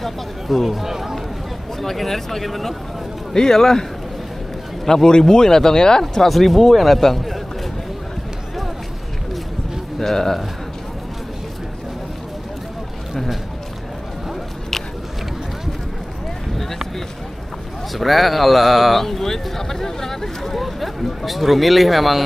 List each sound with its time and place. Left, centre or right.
0.0 s speech: centre
0.7 s speech: centre
1.8 s speech: centre
3.3 s speech: centre
4.8 s speech: left
6.2 s speech: centre
9.9 s speech: centre
17.9 s a sound: centre
20.6 s speech: centre